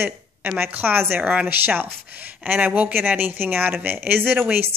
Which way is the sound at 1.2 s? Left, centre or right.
Right.